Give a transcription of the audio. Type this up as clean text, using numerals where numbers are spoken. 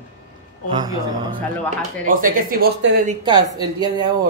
Obvio, o sea, lo vas a hacer. O sea que si vos te dedicas el día de ahora.